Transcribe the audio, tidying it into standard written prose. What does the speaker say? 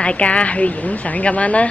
大家去影相咁樣啦。